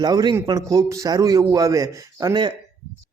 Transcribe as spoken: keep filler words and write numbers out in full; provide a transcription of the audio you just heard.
Flowering પણ ખૂબ સારું એવું આવે અને.